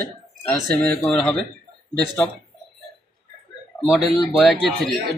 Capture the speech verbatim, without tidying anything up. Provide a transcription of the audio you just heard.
Same এরকমের হবে। Desktop model বয়া কে থ্রি।